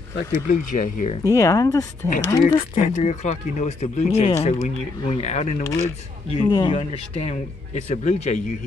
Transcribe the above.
Like the blue jay here. Yeah, I understand. I understand. At 3 o'clock, you know it's the blue jay. So when you're out in the woods, you understand it's a blue jay you hear.